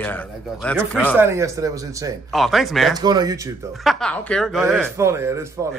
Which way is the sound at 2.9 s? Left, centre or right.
Centre.